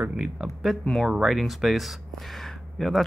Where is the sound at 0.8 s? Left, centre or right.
Centre.